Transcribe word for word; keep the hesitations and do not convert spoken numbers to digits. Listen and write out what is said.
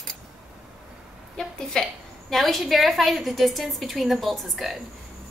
Yep, they fit. Now we should verify that the distance between the bolts is good.